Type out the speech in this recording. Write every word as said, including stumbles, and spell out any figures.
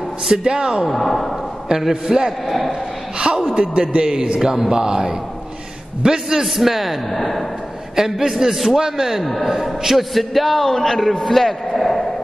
Sit down and reflect. How did the days gone by? Businessmen and businesswomen should sit down and reflect.